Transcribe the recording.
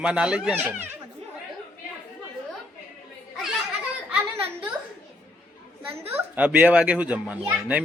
ના લઈ ગયા ને તમે? આને નંદુ નંદુ. આ 2 વાગે શું જમવાનું હોય નહીં?